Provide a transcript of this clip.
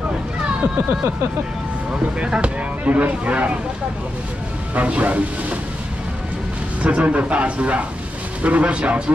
你讲一个啊，感谢你，这真的大只啊！这如果小只。